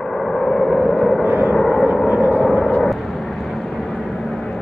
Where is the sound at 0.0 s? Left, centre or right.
Centre.